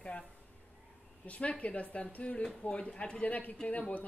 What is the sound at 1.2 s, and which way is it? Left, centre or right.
Speech, left.